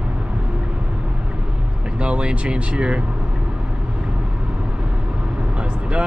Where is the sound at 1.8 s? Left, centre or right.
Right.